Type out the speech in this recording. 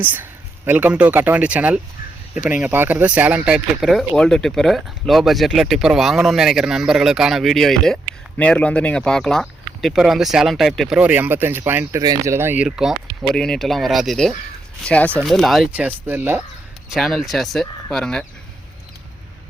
Welcome to Kattavandi channel. இப்போ நீங்கள் பார்க்குறது Salem type tipper, old tipper, low பட்ஜெட்டில் டிப்பர் வாங்கணும்னு நினைக்கிற நண்பர்களுக்கான வீடியோ இது. நேரில் வந்து நீங்கள் பார்க்கலாம். டிப்பர் வந்து சேலம் டைப் டிப்பர் ஒரு 85 பாயிண்ட் ரேஞ்சில் தான் இருக்கும். ஒரு யூனிட்டெல்லாம் வராது இது. சேஸ் வந்து லாரி சேஸ் இல்லை, சேனல் சேஸு பாருங்கள்.